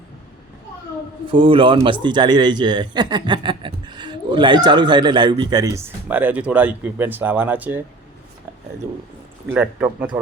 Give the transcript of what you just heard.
Full on મસ્તી ચાલી રહી છે. લાઈવ ચાલુ થાય એટલે લાઈવ બી કરીશ. મારે હજુ થોડા ઇક્વિપમેન્ટ્સ લાવવાના છે, હજુ લેપટોપનો થોડો.